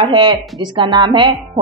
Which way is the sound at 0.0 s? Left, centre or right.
Centre.